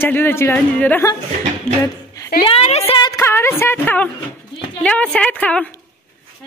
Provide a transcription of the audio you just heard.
चलो चिड़ा जरा ले अरे शहद खाओ, अरे शहद खाओ, ले शहद खाओ।